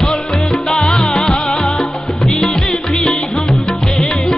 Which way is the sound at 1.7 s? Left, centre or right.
Centre.